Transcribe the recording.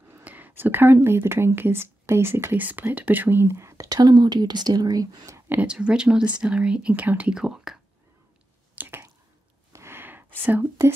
So currently the drink is basically split between the Tullamore Dew Distillery and its original distillery in County Cork. Okay, so this